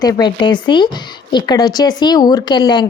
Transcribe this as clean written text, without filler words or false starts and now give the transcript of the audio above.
పెట్టేసి ఇక్కడ వచ్చేసి ఊరికెళ్ళాం.